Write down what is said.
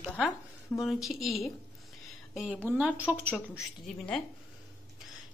Daha. Bununki iyi. Bunlar çok çökmüştü dibine.